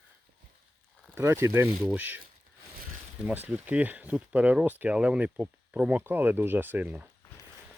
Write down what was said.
Третій день дощ. І маслютки тут переростки, але вони промокали дуже сильно.